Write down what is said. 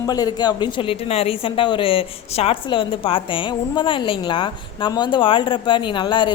இருக்குது அப்படின்னு சொல்லிட்டு நான் ரீசெண்டாக ஒரு ஷார்ட்ஸில் வந்து பார்த்தேன். உண்மைதான் இல்லைங்களா? நம்ம வந்து வாழ்கிறப்ப நீ நல்லா இரு.